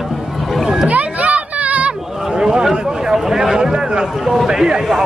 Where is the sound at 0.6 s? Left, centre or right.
Centre.